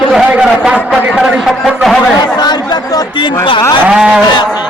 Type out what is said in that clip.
হয়ে গেল, 5 পাকে খেলাটি সম্পূর্ণ হবে। 4 পাক তো 3 পাক।